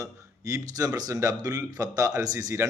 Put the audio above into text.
Egyptian president Abdel Fattah al Sisi.